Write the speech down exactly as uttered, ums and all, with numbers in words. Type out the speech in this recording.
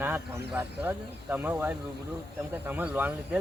ના, તમે વાત કરો છો, તમે હોય રૂબરૂ, કેમ કે તમે લોન લીધેલી.